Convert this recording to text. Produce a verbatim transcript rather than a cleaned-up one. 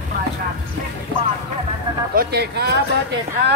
เบอร์เจ็ดครับเบอร์เจ็ดครับ